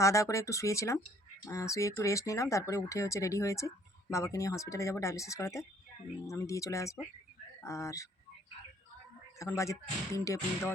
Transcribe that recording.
খাওয়া দাওয়া করে একটু শুয়েছিলাম, শুয়ে একটু রেস্ট নিলাম, তারপরে উঠে হচ্ছে রেডি হয়েছি। বাবাকে নিয়ে হসপিটালে যাবো ডায়ালিসিস করাতে, আমি দিয়ে চলে আসবো। আর এখন বাজে 3:10।